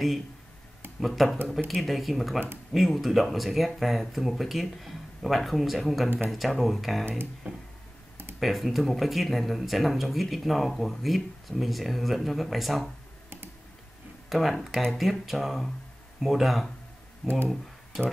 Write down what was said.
Một tập các package đây, khi mà các bạn build tự động nó sẽ ghép về thư mục package, các bạn sẽ không cần phải trao đổi cái thư mục package này, nó sẽ nằm trong git ignore của Git, mình sẽ hướng dẫn cho các bài sau. Các bạn cài tiếp cho model cho.